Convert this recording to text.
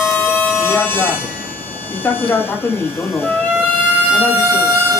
宮座、板倉匠殿、同じく。